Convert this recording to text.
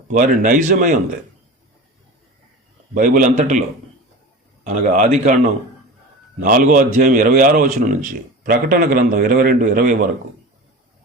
వారి నైజమై ఉంది. బైబిల్ అంతటిలో, అనగా ఆదికాండం 4వ అధ్యాయం 26వ వచనం నుంచి ప్రకటన గ్రంథం 22:20 వరకు.